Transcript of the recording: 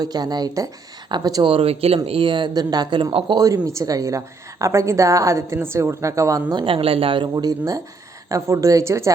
വയ്ക്കാനായിട്ട്. അപ്പോൾ ചോറ് വയ്ക്കലും ഈ ഇതുണ്ടാക്കലും ഒക്കെ ഒരുമിച്ച് കഴിയുമല്ലോ. അപ്പോഴേക്കും ഇതാ ആദിത്യനും ശ്രീകുട്ടനൊക്കെ വന്നു. ഞങ്ങളെല്ലാവരും കൂടി ഇരുന്ന് ഫുഡ് കഴിച്ചു.